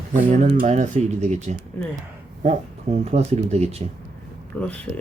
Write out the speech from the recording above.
그럼 얘는 마이너스 1이 되겠지. 네. 어? 그러면 플러스 1로 되겠지. 플러스.